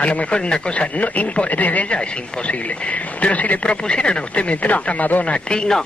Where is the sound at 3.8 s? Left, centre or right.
Left.